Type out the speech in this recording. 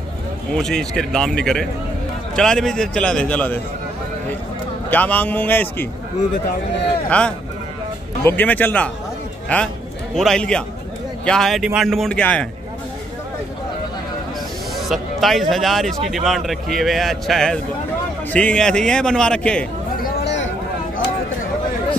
ऊंच नीच के दाम नहीं करे। चला दे भाई, चला दे, चला दे। क्या मांग मूंग है इसकी? हाँ, बुग्गे में चल रहा है, पूरा हिल गया। क्या है डिमांड डिमांड क्या है? 27,000 इसकी डिमांड रखी है भैया। अच्छा है, सींग ऐसे ही है बनवा रखे।